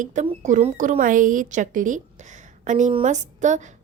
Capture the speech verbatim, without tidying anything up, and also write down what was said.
एकदम कुरुम कुरुम आहे ही चकली आणि मस्त.